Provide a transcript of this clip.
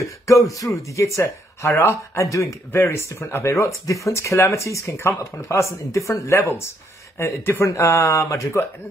go through the Yetzer Hara and doing various different averot, different calamities can come upon a person in different levels, different madrigot.